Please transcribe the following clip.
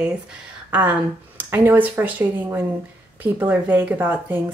I know it's frustrating when people are vague about things.